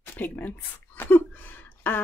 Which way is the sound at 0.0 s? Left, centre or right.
Left.